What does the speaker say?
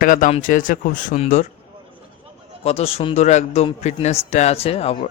টাকা দাম চেয়েছে। খুব সুন্দর, কত সুন্দর একদম ফিটনেসটা আছে।